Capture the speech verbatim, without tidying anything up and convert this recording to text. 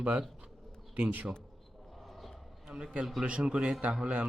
ভাগ তিনশো। আমরা ক্যালকুলেশন করি, তাহলে।